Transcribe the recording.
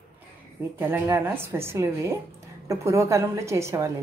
ఇవి తెలంగాణ స్పెషల్. ఇవి అంటే పూర్వకాలంలో చేసేవాళ్ళు.